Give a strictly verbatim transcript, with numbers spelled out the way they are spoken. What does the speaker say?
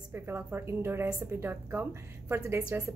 Recipe vlog for indorecipe dot com. For today's recipe,